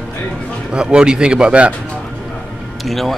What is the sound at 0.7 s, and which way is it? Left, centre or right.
Speech, centre.